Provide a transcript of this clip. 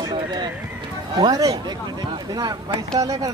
तना पैसा लेकर।